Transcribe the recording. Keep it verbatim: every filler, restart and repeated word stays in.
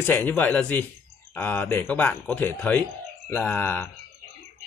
Sẻ như vậy là gì? À, để các bạn có thể thấy là.